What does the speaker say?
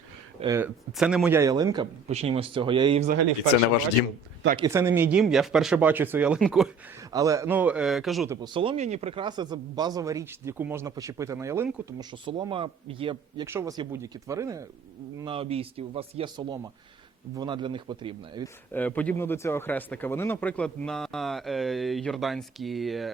Це не моя ялинка, почнімо з цього. Я її взагалі вперше І це не ваш бачу. дім. Так, і це не мій дім, я вперше бачу цю ялинку. Але ну кажу, типу, солом'яні прикраси — це базова річ, яку можна почепити на ялинку, тому що солома є, якщо у вас є будь-які тварини на обійсті, у вас є солома, вона для них потрібна. Подібно до цього хрестика, вони, наприклад, на йорданські.